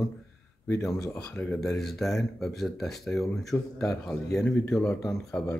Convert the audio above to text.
Videomuzu axıra qədər izləyin və bizə dəstək olun ki, dərhal yeni videolardan xəbərdar.